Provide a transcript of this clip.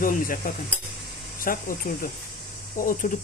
Olmayacak bakın. Çak oturdu. O oturduk.